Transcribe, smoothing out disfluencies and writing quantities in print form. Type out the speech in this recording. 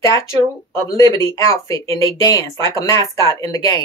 Statue of Liberty outfit and they dance like a mascot in the game.